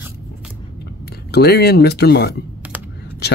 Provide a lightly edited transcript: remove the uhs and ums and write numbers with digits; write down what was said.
Galarian Mr. Mime.